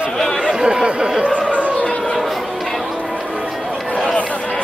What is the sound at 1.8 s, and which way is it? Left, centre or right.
Chatter, centre.